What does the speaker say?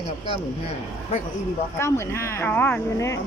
ครับ95,000ไม่ของ EV Box ครับ 95,000 อ๋อ อยู่นี่